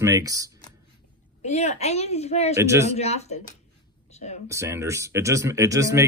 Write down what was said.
Makes You know, any of these players can be undrafted. So Sanders. It just makes.